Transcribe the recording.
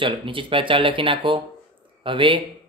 ચલો, નીચે જ 4 લખી નાખો. હવે.